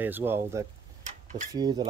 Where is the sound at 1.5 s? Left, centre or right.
Centre.